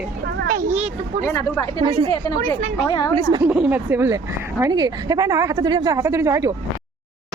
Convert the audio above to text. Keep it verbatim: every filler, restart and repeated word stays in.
পুলিচমেন। পুলিচমেন পেহী মাতিছে বোলে, হয় নেকি? সেইফালে নহয়, হাতত ধৰি যোৱা, হাতত ধৰি যোৱা হয়তো।